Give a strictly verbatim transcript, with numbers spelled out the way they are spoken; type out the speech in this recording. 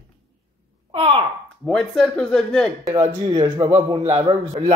Ah! Moins de sel, plus de vinaigre. Rendu, je me vois pour une laveuse.